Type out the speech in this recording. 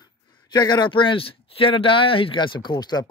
Check out our friends Jedediah. He's got some cool stuff.